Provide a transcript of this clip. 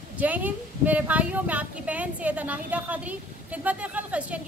जय हिंद मेरे भाइयों, मैं आपकी बहन सैयदा नाहिदा क़ादरी, खिदमत खल्क।